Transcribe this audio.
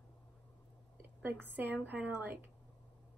Like Sam kind of like